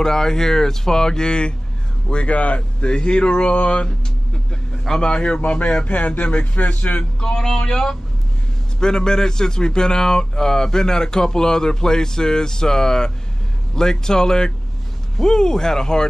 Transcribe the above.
Out here, it's foggy. We got the heater on. I'm out here with my man Pandemic Fishing. What's going on, y'all? It's been a minute since we've been out. Been at a couple other places. Lake Tulloch. Woo, had a hard